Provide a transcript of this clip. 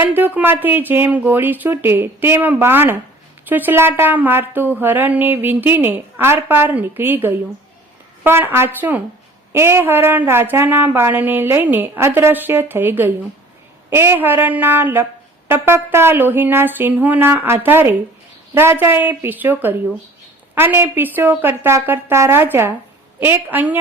બંદૂકમાંથી જેમ ગોળી છૂટે તેમ બાણ છુછલાટા મારતું હરણને વીંધીને આરપાર નીકળી ગયું. પણ આછું એ હરણ રાજાના બાણને લઈને અદૃશ્ય થઈ ગયું. એ હરણના ટપકતા લોહીના ચિહ્નોના આધારે રાજાએ પીછો કર્યો અને પીછો કરતા કરતા રાજા એક અન્ય